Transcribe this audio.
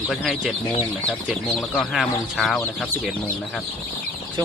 ก็ให้7โมงนะครับ7โมงแล้วก็5โมงเช้านะครับ11โมงนะครับ